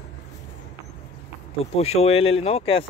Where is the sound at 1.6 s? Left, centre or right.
Left.